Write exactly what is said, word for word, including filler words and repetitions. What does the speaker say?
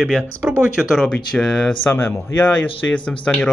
Spróbujcie to robić samemu. Ja jeszcze jestem w stanie